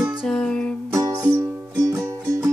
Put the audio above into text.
Terms.